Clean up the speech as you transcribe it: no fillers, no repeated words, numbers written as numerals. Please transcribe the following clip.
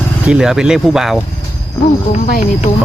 ที่เหลือเป็นเลขผู้บ่าว วงกลมไว้ในตัว